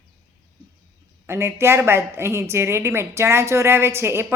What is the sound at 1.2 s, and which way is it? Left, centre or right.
A woman's voice, right.